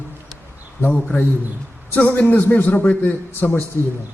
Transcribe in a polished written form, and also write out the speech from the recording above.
На Україні. Цього він не зміг зробити самостійно.